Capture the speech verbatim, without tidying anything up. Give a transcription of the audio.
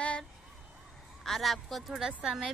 और आपको थोड़ा समय।